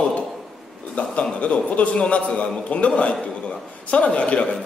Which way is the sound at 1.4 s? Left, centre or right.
Left.